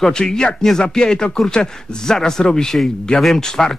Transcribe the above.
Jak nie zapieje, to kurczę, zaraz robi się, ja wiem, czwarty.